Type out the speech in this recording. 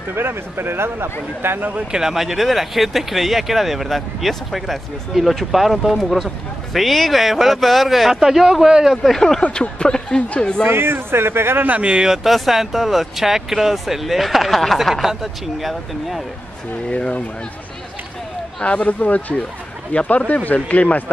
Tuviera mi super helado napolitano, güey, que la mayoría de la gente creía que era de verdad. Y eso fue gracioso. Y lo chuparon todo mugroso. Sí, güey, fue lo peor, güey. Hasta yo, güey, hasta yo lo chupé, pinche helado. Sí, se le pegaron a mi otosan todos los chacros, el herpes, no sé qué tanto chingado tenía, güey. Sí, no manches. Ah, pero estuvo chido. Y aparte, pues el clima está.